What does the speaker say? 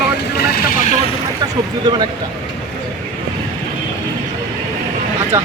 ভাজি দেবেন একটা, পান্তা ভাত দেবেন একটা, সবজি দেবেন একটা। আচ্ছা।